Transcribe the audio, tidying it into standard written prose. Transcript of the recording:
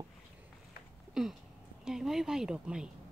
ใหญ่ไวๆ ดอกไม้